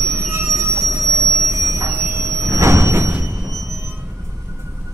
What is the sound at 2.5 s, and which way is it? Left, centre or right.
Sliding door, right.